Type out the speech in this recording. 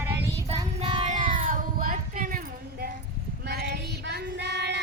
ಮರಳಿ ಬಂದಾಳ ಅವ್ವಕ್ಕನ ಮುಂದ, ಮರಳಿ ಬಂದಾಳ.